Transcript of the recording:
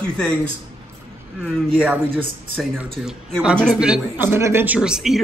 Few things, yeah, we just say no to. It would just be a waste. I'm an adventurous eater.